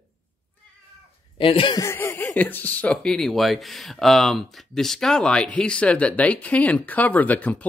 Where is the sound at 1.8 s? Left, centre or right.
Left.